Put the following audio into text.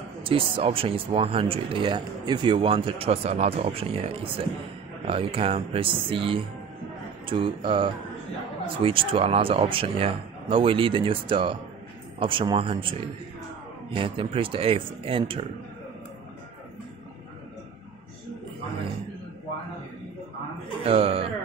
This option is 100. Yeah, if you want to choose another option, yeah, it's you can press C to switch to another option. Yeah, now we need to use the option 100. Yeah, then press the F, enter. Yeah.